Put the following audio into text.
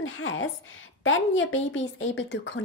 Has, then your baby is able to